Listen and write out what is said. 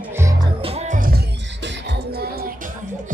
I like it, I like it.